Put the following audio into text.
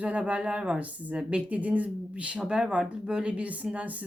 Güzel haberler var size. Beklediğiniz bir haber vardır. Böyle birisinden size.